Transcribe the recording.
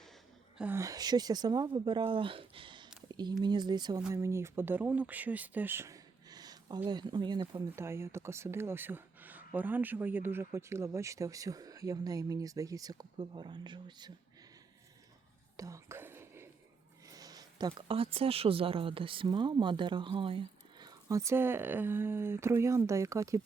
Щось я сама вибирала, і мені здається, вона мені і в подарунок щось теж. Але, ну, я не пам'ятаю, я така сидила, ось оранжева я дуже хотіла, бачите, ось я в неї, мені здається, купила оранжеву цю. Так. Так, а це що за радость, мама дорогая? А це троянда, яка типу.